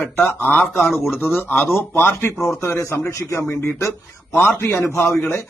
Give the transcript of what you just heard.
ആർക്കാണ് കൊടുത്തത്? അതോ പാർട്ടി പ്രവർത്തകരെ സംരക്ഷിക്കാൻ വേണ്ടിയിട്ട് പാർട്ടി അനുഭാവികളെ